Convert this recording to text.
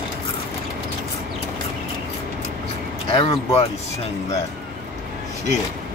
Everybody's saying that shit.